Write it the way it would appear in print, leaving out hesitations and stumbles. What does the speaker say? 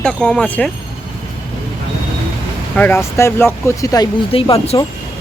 কম আছে। আর রাস্তায় ব্লক করছি তাই বুঝতেই পারছো।